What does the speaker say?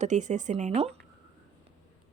తీసేసి నేను.